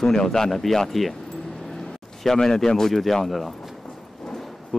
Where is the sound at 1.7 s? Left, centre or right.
Centre.